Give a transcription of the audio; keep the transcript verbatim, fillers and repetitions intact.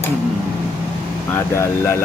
Madala.